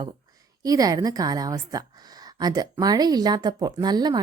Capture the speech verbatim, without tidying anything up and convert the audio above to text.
ഇതായിരുന്നു കാലാവസ്ഥ. അത് മഴയില്ലാത്തപ്പോൾ നല്ല.